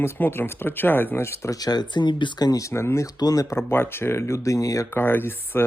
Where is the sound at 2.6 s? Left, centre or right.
Left.